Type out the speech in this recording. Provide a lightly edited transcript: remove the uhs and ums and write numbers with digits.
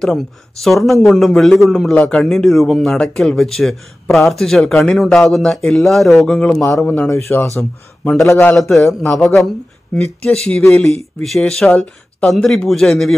സ്വർണം കൊണ്ടും വെള്ളി കൊണ്ടുമുള്ള കണ്ണിന്റെ രൂപം നടക്കൽ വെച്ച് പ്രാർത്ഥിച്ചാൽ കണ്ണിനുണ്ടാകുന്ന എല്ലാ രോഗങ്ങളും മാറുമെന്നാണ് വിശ്വാസം. മണ്ഡലകാലത്ത് നവകം, നിത്യശീവേലി, വിശേഷാൽ തന്ത്രി പൂജ എന്നിവ.